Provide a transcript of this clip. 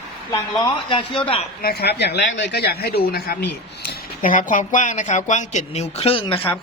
หลังล้อยางชิโยดะนะครับ อย่างแรกเลยก็อยากให้ดูนะครับนี่ นะครับ ความกว้างนะครับกว้าง 7 นิ้วครึ่งนะครับ